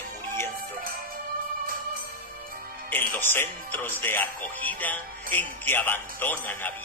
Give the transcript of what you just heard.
Muriendo. En los centros de acogida en que abandonan a